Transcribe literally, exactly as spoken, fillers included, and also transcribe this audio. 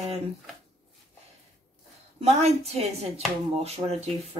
Um, mine turns into a mush when I do